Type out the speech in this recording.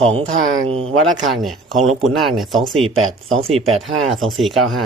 ของทางวัดระฆังเนี่ยของหลวงปู่นาคเนี่ย248 2485 2495